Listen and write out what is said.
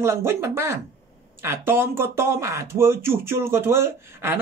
ឡើងវិញមិនបាន អាតមក៏តម អាធ្វើជួសជុលក៏ធ្វើអា។